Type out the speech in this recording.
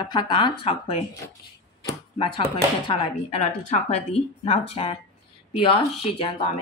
တစ်ဖက်က6ခွဲဒီမှာ6ခွဲဖြတ်ချလိုက်ပြီ။အဲ့တော့ဒီ6ခွဲဒီနောက်ခြမ်းပြီးတော့ရှေ့ခြမ်းသွားမယ်။